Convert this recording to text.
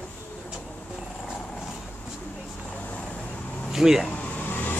Give me that.